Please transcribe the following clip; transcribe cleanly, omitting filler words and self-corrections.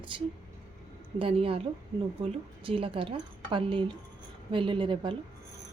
ధనియాలు, నువ్వులు, జీలకర్ర, పల్లీలు, వెల్లుల్లి రెబ్బలు.